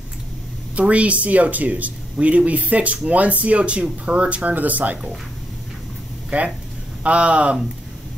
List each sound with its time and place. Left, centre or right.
0.7 s speech: right
7.0 s speech: right